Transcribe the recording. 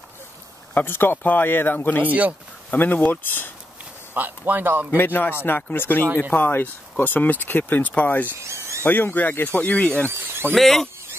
I've just got a pie here that I'm going to eat. I'm in the woods. Right, wind up. Midnight snack, I'm just going to eat my pies. Got some Mr. Kipling's pies. Are you hungry, I guess? What are you eating? What you Me? got?